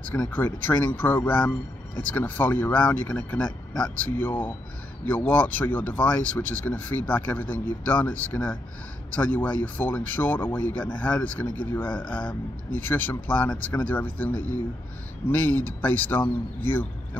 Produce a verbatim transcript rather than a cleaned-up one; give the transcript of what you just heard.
It's gonna create a training program. It's gonna follow you around. You're gonna connect that to your, your watch or your device, which is gonna feed back everything you've done. It's gonna tell you where you're falling short or where you're getting ahead. It's gonna give you a, um, nutrition plan. It's gonna do everything that you need based on you.